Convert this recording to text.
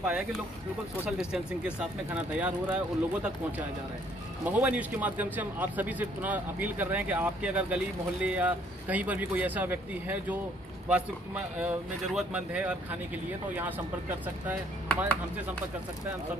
पाया कि लोग बिल्कुल सोशल डिस्टेंसिंग के साथ में खाना तैयार हो रहा है और लोगों तक पहुंचाया जा रहा है। महोबा न्यूज़ के माध्यम से हम आप सभी से पुनः अपील कर रहे हैं कि आपके अगर गली मोहल्ले या कहीं पर भी कोई ऐसा व्यक्ति है जो वास्तविक में ज़रूरतमंद है और खाने के लिए, तो यहाँ संपर्क कर सकता है, हमारे हमसे संपर्क कर सकता है। हम सब।